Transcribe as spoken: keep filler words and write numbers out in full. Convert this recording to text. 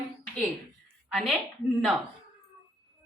એ અને ન.